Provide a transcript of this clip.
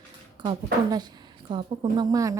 ขอบพระคุณและขอบพระคุณมากๆ